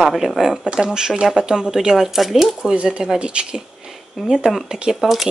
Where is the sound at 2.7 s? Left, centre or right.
Right.